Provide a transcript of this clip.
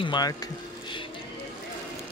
Marca.